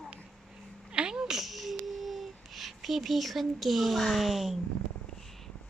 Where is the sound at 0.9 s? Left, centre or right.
Centre.